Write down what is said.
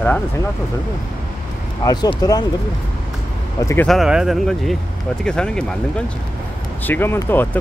라는 생각도 들고 알 수 없더라는 겁니다. 어떻게 살아가야 되는 건지, 어떻게 사는 게 맞는 건지, 지금은 또 어떻게.